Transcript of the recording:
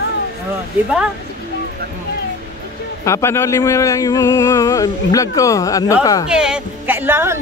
Oh, di ba? Ah, panoorin mo lang yung vlog ko. Ano ka? Okay, kailangan.